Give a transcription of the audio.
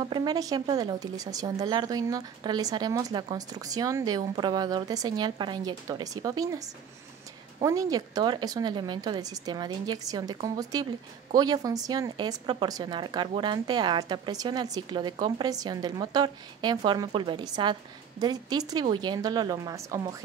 Como primer ejemplo de la utilización del Arduino, realizaremos la construcción de un probador de señal para inyectores y bobinas. Un inyector es un elemento del sistema de inyección de combustible, cuya función es proporcionar carburante a alta presión al ciclo de compresión del motor en forma pulverizada, distribuyéndolo lo más homogéneamente.